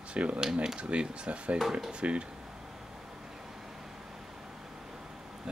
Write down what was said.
See what they make to these, it's their favourite food.